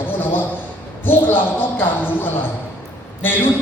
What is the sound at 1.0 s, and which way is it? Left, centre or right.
Speech, left.